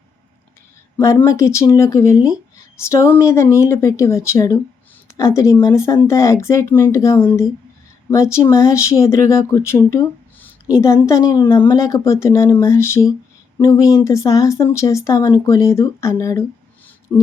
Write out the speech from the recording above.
వర్మ కిచెన్లోకి వెళ్ళి స్టవ్ మీద నీళ్లు పెట్టి వచ్చాడు. అతడి మనసంతా ఎగ్జైట్మెంట్గా ఉంది. వచ్చి మహర్షి ఎదురుగా కూర్చుంటూ, ఇదంతా నేను నమ్మలేకపోతున్నాను మహర్షి, నువ్వు ఇంత సాహసం చేస్తావనుకోలేదు అన్నాడు.